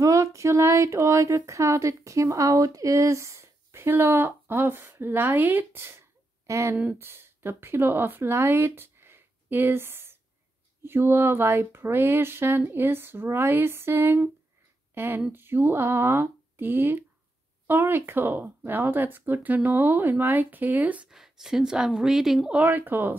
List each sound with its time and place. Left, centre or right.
0.0 s speech: right; by 21.1 s centre
21.1 s speech: centre
22.5 s speech: right